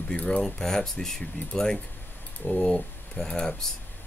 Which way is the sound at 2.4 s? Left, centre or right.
Centre.